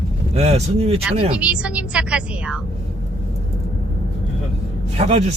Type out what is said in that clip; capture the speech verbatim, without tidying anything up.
예, 손님이 천해요. 남희님이 손님 착하세요. 사과 주세요.